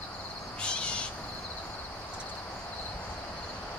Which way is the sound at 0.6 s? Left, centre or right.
Centre.